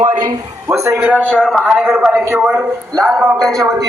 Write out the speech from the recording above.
सोमवारी वसई विरार शहर महानगरपालिकेवर लाल बावट्याच्या वतीने.